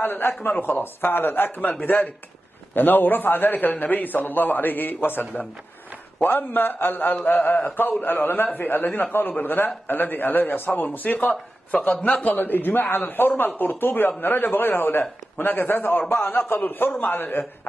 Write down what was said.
الأكمل وخلاص، فعل الأكمل بذلك لأنه رفع ذلك للنبي صلى الله عليه وسلم. وأما قول العلماء في الذين قالوا بالغناء الذي يصحبه الموسيقى، فقد نقل الإجماع على الحرمة القرطبي وابن رجب وغير هؤلاء. هناك 3 أو 4 نقلوا الحرمة على.